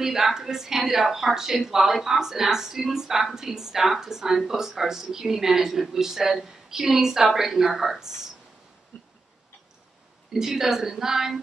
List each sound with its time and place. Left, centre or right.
0.0 s speech: centre
8.9 s a sound: left
10.3 s speech: centre